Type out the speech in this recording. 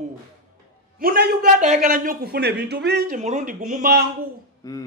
Munnayuganda ayagala nnyo okufuna ebintu bingi mulundi gumu mangu.